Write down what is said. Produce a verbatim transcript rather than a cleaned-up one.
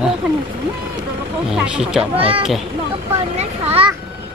Sẽ chọn lại kia.